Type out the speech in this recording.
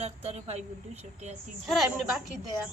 ডাক্তারে পাইব 200 টাকা 300। হ্যাঁ, এমনি বাকি দেয়।